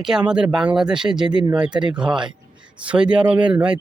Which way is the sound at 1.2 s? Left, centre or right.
Centre.